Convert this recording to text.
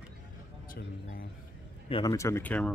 Turn around. Yeah, let me turn the camera.